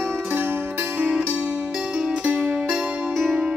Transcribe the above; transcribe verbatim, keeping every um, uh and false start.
(no speech)